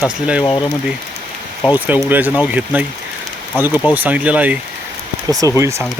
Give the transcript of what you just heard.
साचलेलं आहे वावरामध्ये. पाऊस काय उघडायचं नाव घेत नाही. अजून का पाऊस सांगितलेला आहे, कसं होईल सांगता.